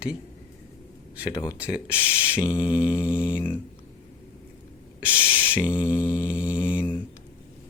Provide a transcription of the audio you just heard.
সেটা হচ্ছে শিন, শিন।